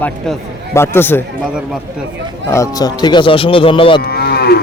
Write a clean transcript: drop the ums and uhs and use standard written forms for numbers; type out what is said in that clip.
বাড়তেছে। বাড়তেছে। বাজার বাড়তেছে। আচ্ছা ঠিক আছে, অসংখ্য ধন্যবাদ।